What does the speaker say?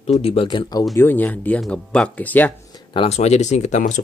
Di bagian audionya dia ngebug guys ya. Nah, langsung aja di sini kita masuk.